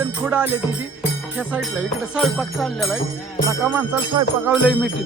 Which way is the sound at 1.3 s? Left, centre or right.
Centre.